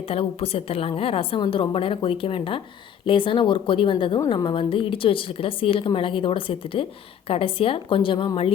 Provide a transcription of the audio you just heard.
அளவு உப்பு சேர்த்துடலாங்க. ரசம் வந்து ரொம்ப நேரம் கொதிக்க வேண்டாம். லேசான ஒரு கொதி வந்ததும் நம்ம வந்து இடித்து வச்சுருக்கிற சீரக மிளகு இதோடு சேர்த்துட்டு கடைசியாக கொஞ்சமாக மல்லி.